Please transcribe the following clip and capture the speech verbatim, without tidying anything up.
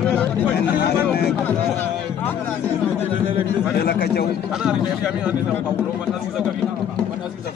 En arene Mbelakadiaw.